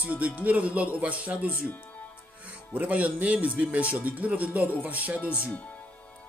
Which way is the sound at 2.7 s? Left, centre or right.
Right.